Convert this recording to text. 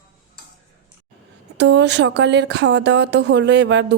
তো সকালের খাওয়া দাওয়া তো হলো, এবার।